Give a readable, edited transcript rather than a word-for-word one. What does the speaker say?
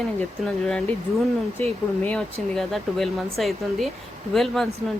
నేను చెప్తున్నాను చూడండి, జూన్ నుంచి ఇప్పుడు మే వచ్చింది కదా, 12 మంత్స్ అవుతుంది. 12 మంత్స్ నుంచి.